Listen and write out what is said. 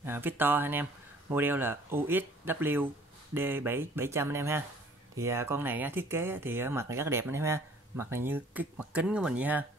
Victor anh em, model là UXW D7 700 anh em ha. Thì con này thiết kế thì mặt này rất là đẹp anh em ha, mặt này như cái mặt kính của mình vậy ha.